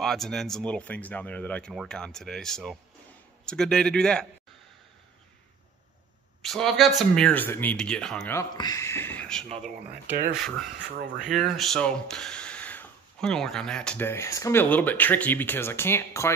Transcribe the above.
Odds and ends and little things down there that I can work on today, so it's a good day to do that. So I've got some mirrors that need to get hung up. There's another one right there for over here. So we're gonna work on that today. It's gonna be a little bit tricky because I can't quite